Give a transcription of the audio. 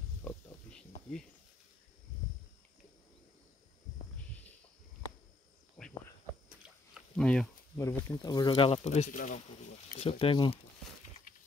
Soltar o bichinho aqui. Vai embora. Aí, ó. Agora eu vou tentar, vou jogar lá pra ver se eu pego um.